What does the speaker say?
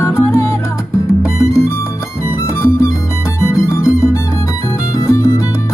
Manera.